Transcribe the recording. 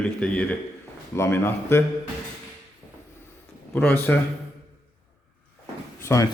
Ümumilikdə yeri laminatdır. Bura isə sanitar.